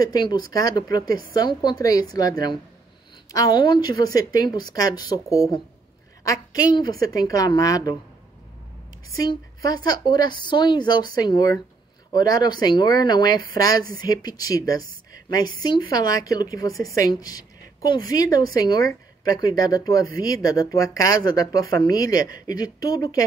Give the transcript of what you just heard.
Tem buscado proteção contra esse ladrão? Aonde você tem buscado socorro? A quem você tem clamado? Sim, faça orações ao Senhor. Orar ao Senhor não é frases repetidas, mas sim falar aquilo que você sente. Convida o Senhor para cuidar da tua vida, da tua casa, da tua família e de tudo que é